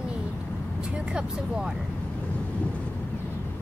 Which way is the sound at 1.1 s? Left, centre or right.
Centre.